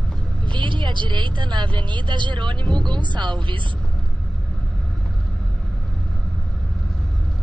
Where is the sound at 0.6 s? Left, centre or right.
Right.